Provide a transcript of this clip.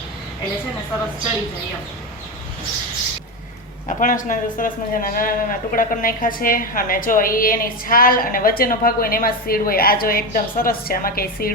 એટલે છે ને સરસ ચડી જાય એમ. આ ફણસના જો સરસ મજાના નાના નાના ટુકડા કરી નાખ્યા છે. અને જો એ એની છાલ અને વચ્ચેનો ભાગ હોય ને એમાં સીડ હોય. આ જો એકદમ સરસ છે, આમાં ક્યાંય સીડ.